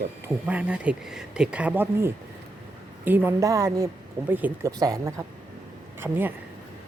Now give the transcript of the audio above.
ถูกมากนะ Trek Carbon นี่ Emonda นี่ผมไปเห็นเกือบแสนนะครับ คันเนี้ย